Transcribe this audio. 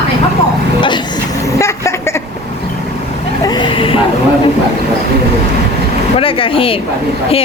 ไหนมาบอก ปาดว่าปาดปาด บ่ได้ก็แหก